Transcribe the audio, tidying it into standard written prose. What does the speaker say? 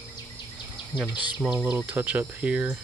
I got a small little touch up here.